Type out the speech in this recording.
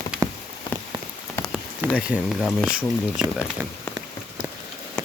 দেখেন গ্রামের সৌন্দর্য দেখেন।